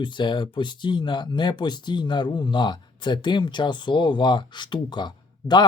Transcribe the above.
Це постійна, не постійна руна, це тимчасова штука. Да,